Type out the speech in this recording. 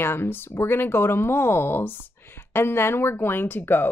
We're going to go to moles, and then we're going to go